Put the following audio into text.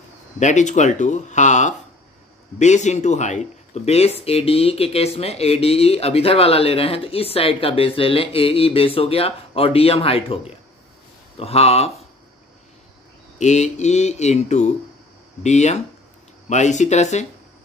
That is equal to half base into height. तो base ADE के case में ADE, अब इधर वाला ले रहे हैं तो इस साइड का बेस ले लें, AE base हो गया और DM height हो गया, तो half AE into DM by इसी तरह से।